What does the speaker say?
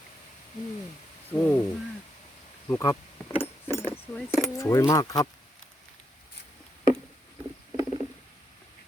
โอ้ ดูครับ สวยสวย สวยมากครับ